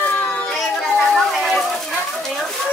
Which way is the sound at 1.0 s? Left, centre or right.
Centre.